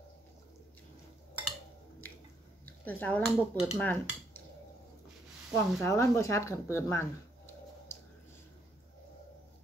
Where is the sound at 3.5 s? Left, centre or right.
Centre.